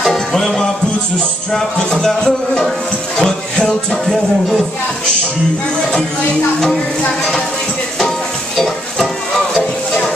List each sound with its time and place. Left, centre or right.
0.0 s music: centre
4.0 s music: centre
8.5 s stir: centre